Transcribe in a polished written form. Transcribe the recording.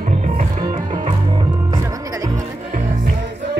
श्रवण निकालेको।